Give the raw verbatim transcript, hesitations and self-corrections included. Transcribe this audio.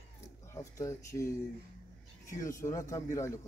Hafta şey iki gün sonra tam bir aylık.